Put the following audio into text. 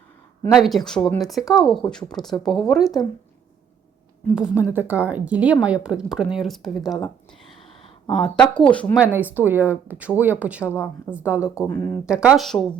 Навіть якщо вам не цікаво, хочу про це поговорити, бо в мене така дилема, я про неї розповідала. Також в мене історія, чого я почала здалеку, така, що